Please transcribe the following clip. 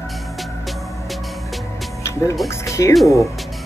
But it looks cute.